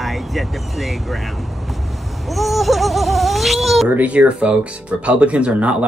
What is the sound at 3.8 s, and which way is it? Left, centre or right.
Speech, right.